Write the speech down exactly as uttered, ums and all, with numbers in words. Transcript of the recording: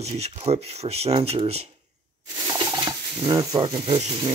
These clips for sensors. And that fucking pisses me